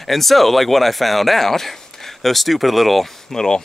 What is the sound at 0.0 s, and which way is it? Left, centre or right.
Speech, centre.